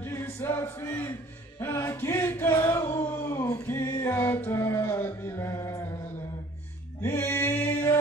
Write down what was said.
Safi hakikauki hata milele. Ni.